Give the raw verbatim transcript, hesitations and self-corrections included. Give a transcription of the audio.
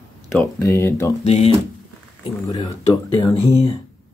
Dot there, dot there. Then we've got our dot down here.